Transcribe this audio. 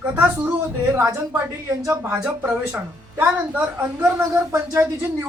कथा सुरू होते राजन पाटील यांच्या भाजप प्रवेशानं. त्यानंतर अनगर नगर पंचायतीची.